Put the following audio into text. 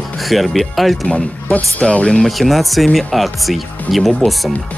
Херби Альтман подставлен махинациями акций его боссом.